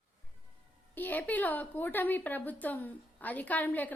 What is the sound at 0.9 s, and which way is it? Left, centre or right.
A woman's voice, left.